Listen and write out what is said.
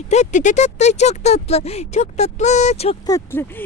Tatlı tatlı, çok tatlı. Çok tatlı, çok tatlı.